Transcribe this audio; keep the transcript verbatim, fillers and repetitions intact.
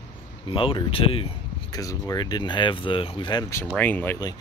Motor too, because where it didn't have the, we've had some rain lately.